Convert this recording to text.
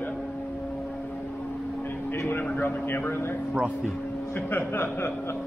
Anyone ever drop a camera in there? Frothy.